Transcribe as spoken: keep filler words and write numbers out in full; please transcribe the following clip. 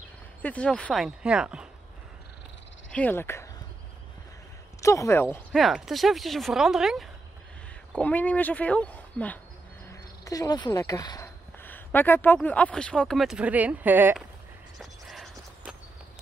Dit is wel fijn, ja. Heerlijk. Toch wel. Ja, het is eventjes een verandering. Kom hier niet meer zoveel, maar het is wel even lekker. Maar ik heb ook nu afgesproken met de vriendin.